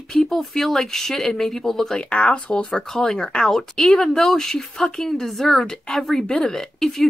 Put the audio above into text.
People feel like shit and made people look like assholes for calling her out, even though she fucking deserved every bit of it. If you